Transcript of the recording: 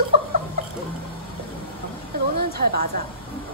근데 너는 잘 맞아.